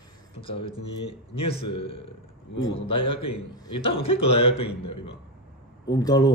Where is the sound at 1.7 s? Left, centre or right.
Centre.